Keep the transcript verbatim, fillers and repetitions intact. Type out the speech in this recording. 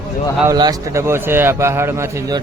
જો હાવ લાસ્ટ ડબ્બો છે આ પહાડમાંથી જો.